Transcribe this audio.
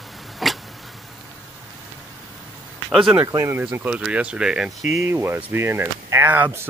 I was in there cleaning his enclosure yesterday, and he was being an absolute